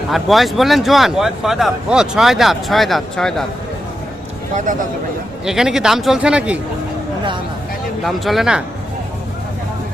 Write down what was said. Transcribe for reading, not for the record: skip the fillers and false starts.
আর বয়স বললেন জোয়ান? বয়স 6 দাঁত। ও, 6 দাঁত, 6 দাঁত, 6 দাঁত। 6 দাঁত আছে ভাইয়া। এখানে কি দাম চলছে নাকি? না না, দাম চলে না।